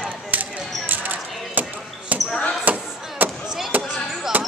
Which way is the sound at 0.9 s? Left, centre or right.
Right.